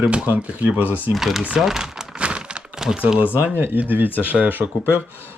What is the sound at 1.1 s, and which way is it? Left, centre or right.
Speech, centre.